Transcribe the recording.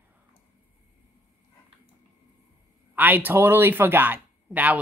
I totally forgot. That